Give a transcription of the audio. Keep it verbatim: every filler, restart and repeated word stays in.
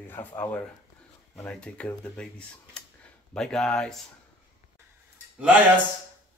Half hour when I take care of the babies. Bye, guys. Lias.